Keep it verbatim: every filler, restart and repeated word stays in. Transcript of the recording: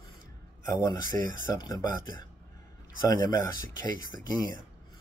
I want to say something about the Sonya Massey case again.